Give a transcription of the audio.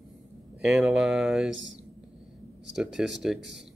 Analyze, statistics.